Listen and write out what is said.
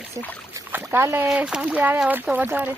કાલે સાંજે આવ્યા હોત તો વધારે.